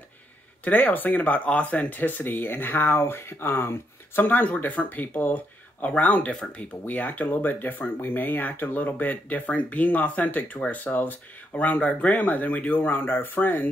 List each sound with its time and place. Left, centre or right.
0.7 s speech: left